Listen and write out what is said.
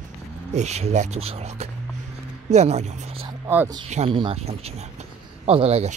És letusolok. De nagyon fasz. Az semmi más nem csinál. Az a leges.